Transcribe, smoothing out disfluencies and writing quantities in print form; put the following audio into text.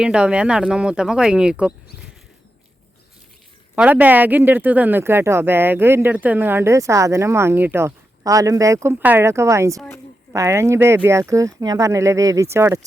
ഉണ്ടാവും. വേഗം നടന്നു, മൂത്തമ്മ കൊയങ്ങിക്കും. ഓളെ ബാഗ് എന്റെ അടുത്ത് തന്നിക്ക കേട്ടോ. ബാഗ് എന്റെ അടുത്ത് തന്നുകാണ്ട് സാധനം വാങ്ങിട്ടോ. പാലും ബാഗും പഴമൊക്കെ വാങ്ങിച്ചു. പഴഞ്ഞ് ബേബിയാക്ക് ഞാൻ പറഞ്ഞില്ലേ വേവിച്ച് ഉടച്ച്.